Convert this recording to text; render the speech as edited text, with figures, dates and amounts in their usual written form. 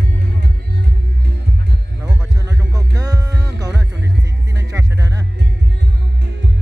Lawv ua qhov chaw no zoo nkauj kawg nkaus na tsoom niam txiv kwv tij neej tsa sawv daws na.